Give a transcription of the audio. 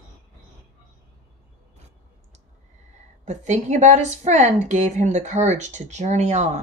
But thinking about his friend gave him the courage to journey on.